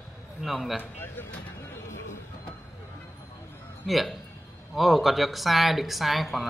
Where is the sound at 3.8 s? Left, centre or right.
Centre.